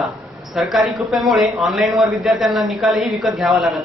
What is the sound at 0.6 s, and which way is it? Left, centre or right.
A man's voice, centre.